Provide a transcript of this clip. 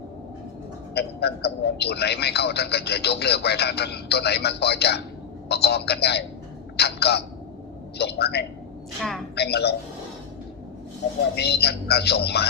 ท่านคำนวณสูตรไหนไม่เข้าท่านก็จะยกเลิกไปถ้าท่านตัวไหนมันพอจะประกอบกันได้ ท่านก็ส่งมาให้ ค่ะ ให้มาลอง แล้ววันนี้ท่านก็ส่งมา